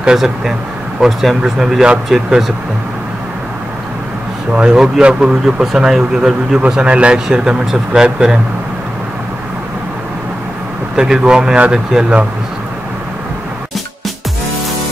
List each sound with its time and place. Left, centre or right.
0.0 s speech: centre
5.0 s speech: centre
11.0 s speech: centre